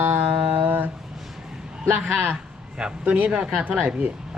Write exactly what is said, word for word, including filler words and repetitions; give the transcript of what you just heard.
ราคา ครับ ตัวนี้ราคาเท่าไหร่พี่